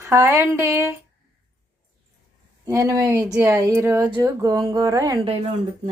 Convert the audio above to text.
Hi అండి, నేను మీ విజయ. ఈరోజు గోంగూర ఎండ్రాయిలు వండుతున్నాను.